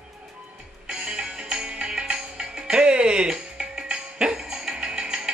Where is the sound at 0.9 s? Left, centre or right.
Centre.